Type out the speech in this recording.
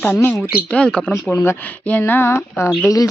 தண்ணி ஊற்றிட்டு அதுக்கப்புறம் போடுங்க. ஏன்னா வெயில்.